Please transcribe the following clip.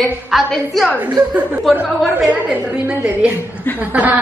Atención, por favor vean el rímel de Diana.